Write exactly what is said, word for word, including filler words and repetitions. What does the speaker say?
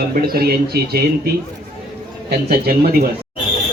आंबेडकर यांची जयंती, त्यांचा जन्मदिवस.